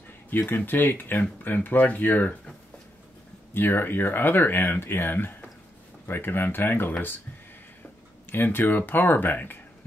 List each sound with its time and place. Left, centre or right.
0.3 s speech: left
3.5 s speech: left
8.3 s speech: left